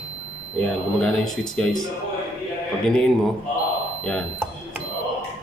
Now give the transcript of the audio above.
Ayan, gumagana yung switch guys. Pag diniin mo, yan.